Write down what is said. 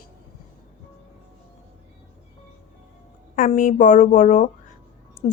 আমি বড় বড়।